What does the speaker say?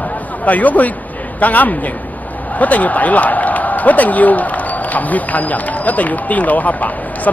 但係如果佢夾硬唔認，佢一定要抵賴，佢一定要含血噴人，一定要顛倒黑白。甚